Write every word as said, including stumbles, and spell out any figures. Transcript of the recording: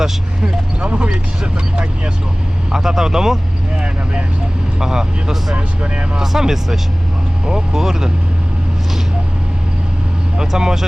No mówię ci, że to mi tak nie szło. A tata w domu? Nie, na wyjeździe. Aha, to, Jutro też go nie ma. To sam jesteś. O kurde. No tam może.